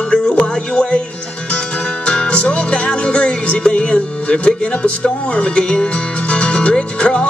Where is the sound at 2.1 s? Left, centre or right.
Left.